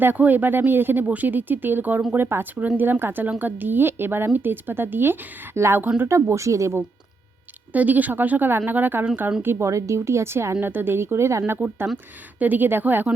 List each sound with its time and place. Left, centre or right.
0.0 s speech: right
5.5 s a woman's voice: right
7.7 s speech: right
9.6 s a woman's voice: right
10.6 s a woman's voice: right
11.4 s speech: right